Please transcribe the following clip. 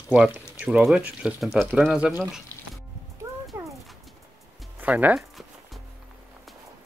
Układ ciurowy, czy przez temperaturę na zewnątrz. Tutaj. Fajne?